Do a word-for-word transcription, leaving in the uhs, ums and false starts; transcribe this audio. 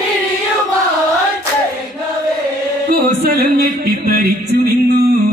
കോസലം ഞെട്ടിത്തരിച്ചു നിന്നു.